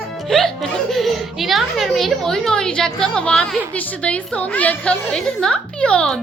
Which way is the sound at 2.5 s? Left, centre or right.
Left.